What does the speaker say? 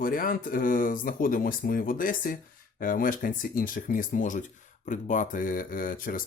Варіант. Знаходимось ми в Одесі. Мешканці інших міст можуть придбати через